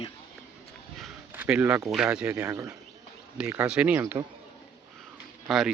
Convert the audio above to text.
પેલા ઘોડા છે ત્યાં આગળ, દેખાશે નહીં આમ તો. આ રીતે.